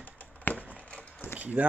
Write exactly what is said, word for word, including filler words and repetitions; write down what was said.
Key that.